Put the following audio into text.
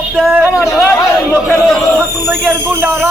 আমার ভাই ছাত্রলীগের গুন্ডারা।